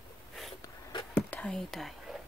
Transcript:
Tie-dye.